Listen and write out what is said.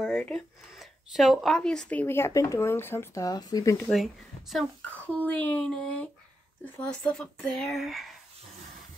So obviously we have been doing some stuff. We've been doing some cleaning. There's a lot of stuff up there.